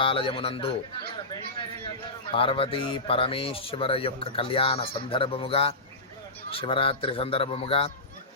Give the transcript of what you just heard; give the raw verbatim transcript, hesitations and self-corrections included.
ఆలయమునందు పార్వతీ పరమేశ్వర యొక్క కళ్యాణ సందర్భముగా, శివరాత్రి సందర్భముగా.